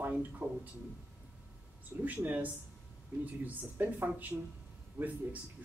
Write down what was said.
Bind coroutine. Solution is we need to use a suspend function with the execution.